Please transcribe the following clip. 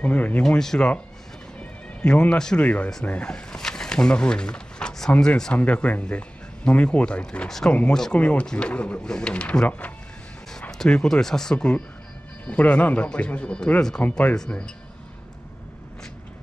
このように日本酒がいろんな種類がですね、こんな風に3300円で飲み放題という、しかも持ち込み OK。裏ということで早速、これは何だっけ、とりあえず乾杯ですね。